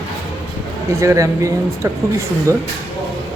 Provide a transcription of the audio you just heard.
এই জায়গার অ্যাম্বিয়েন্সটা খুবই সুন্দর।